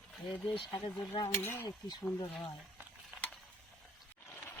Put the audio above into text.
এই যে শাকের ঝোল রাঁধলে কি সুন্দর হয়।